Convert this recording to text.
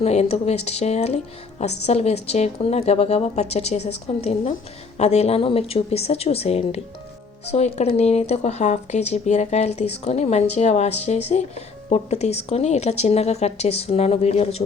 ఎందుకు వేస్ట్ చేయాలి? అస్సలు వేస్ట్ చేయకుండా గబగబా పచ్చడి చేసేసుకొని తిందాం. అది ఎలానో మీకు చూపిస్తా, చూసేయండి. సో ఇక్కడ నేనైతే ఒక హాఫ్ కేజీ బీరకాయలు తీసుకొని మంచిగా వాష్ చేసి పొట్టు తీసుకొని ఇట్లా చిన్నగా కట్ చేస్తున్నాను వీడియోలో.